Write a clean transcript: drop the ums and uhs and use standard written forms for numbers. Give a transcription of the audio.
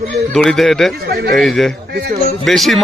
দড়িতে হেঁটে। এই যে বেশি।